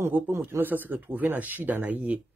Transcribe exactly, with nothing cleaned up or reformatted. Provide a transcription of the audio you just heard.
Mpo moto nyonso ase retrouve na shida na ye.